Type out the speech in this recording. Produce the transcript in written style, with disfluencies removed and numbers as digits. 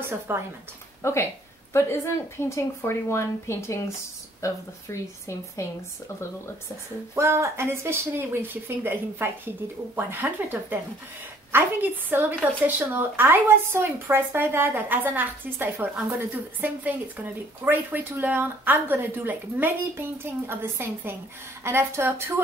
Of Parliament. Okay, but isn't painting 41 paintings of the three same things a little obsessive? Well, and especially if you think that in fact he did 100 of them. I think it's a little bit obsessional. I was so impressed by that that as an artist I thought, I'm going to do the same thing, it's going to be a great way to learn. I'm going to do like many paintings of the same thing. And after two